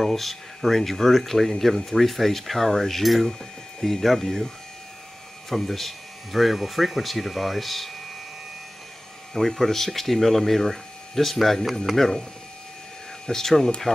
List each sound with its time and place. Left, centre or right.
0.0 s speech: centre
5.5 s speech: centre
9.3 s speech: centre
13.3 s speech: centre
13.9 s speech: left